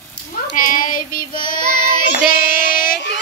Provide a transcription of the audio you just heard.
Happy birthday.